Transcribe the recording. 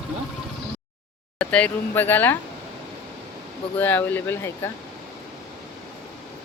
आता रूम बघायला, बघूया अवेलेबल आहे का.